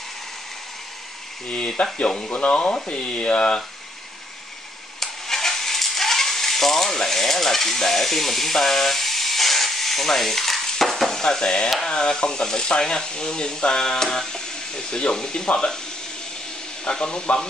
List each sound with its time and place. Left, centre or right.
2.0 s speech: centre
5.0 s coin: centre
11.8 s speech: centre
16.8 s speech: centre